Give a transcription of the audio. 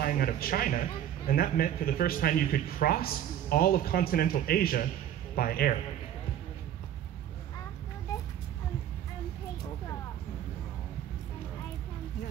Out of China, and that meant for the first time you could cross all of continental Asia by air.